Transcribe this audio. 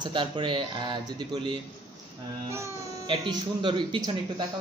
আচ্ছা, তারপরে যদি বলি এটি সুন্দর, পিছনে একটু তাকাও।